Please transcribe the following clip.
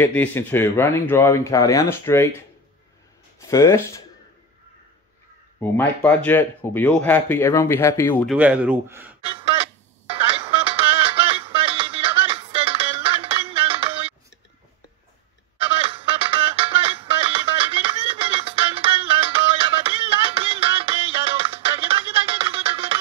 Get this into a running driving car down the street first. We'll make budget, we'll be all happy, everyone will be happy, we'll do our little